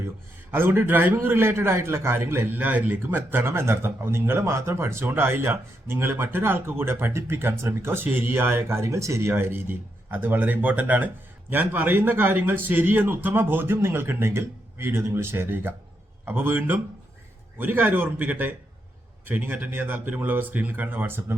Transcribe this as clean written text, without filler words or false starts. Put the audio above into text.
അതുകൊണ്ട് driving related ആയിട്ടുള്ള കാര്യങ്ങൾ എല്ലാവരിലേക്കും എത്തണം എന്നർത്ഥം. അപ്പോൾ നിങ്ങൾ മാത്രം പഠിച്ചുകൊണ്ടായില്ല, നിങ്ങൾ മറ്റൊരാൾക്ക് കൂടെ പഠിപ്പിക്കാൻ ശ്രമിക്കുക, ശരിയായ കാര്യങ്ങൾ ശരിയായ രീതിയിൽ. അത് വളരെ ഇമ്പോർട്ടന്റ് ആണ്. ഞാൻ പറയുന്ന കാര്യങ്ങൾ ശരിയെന്ന് ഉത്തമ ബോധ്യം നിങ്ങൾക്കുണ്ടെങ്കിൽ വീഡിയോ നിങ്ങൾ ഷെയർ ചെയ്യുക. അപ്പോൾ വീണ്ടും ഒരു കാര്യം ഓർമ്മിപ്പിക്കട്ടെ, ട്രെയിനിങ് അറ്റൻഡ് ചെയ്യാൻ താല്പര്യമുള്ളവർ സ്ക്രീനിൽ കാണുന്ന വാട്സപ്പ്.